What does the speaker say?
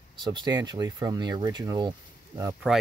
Substantially from the original price.